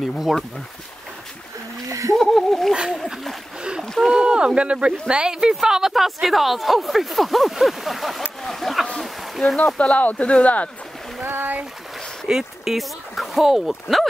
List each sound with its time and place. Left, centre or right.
0.1 s speech: centre
1.9 s splash: right
2.1 s speech: centre
2.7 s speech: centre
3.8 s rowboat: centre
4.1 s speech: centre
8.4 s a sound: centre
9.8 s speech: left
11.2 s speech: right
12.3 s speech: centre